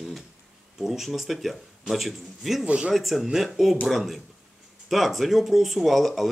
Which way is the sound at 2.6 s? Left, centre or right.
Right.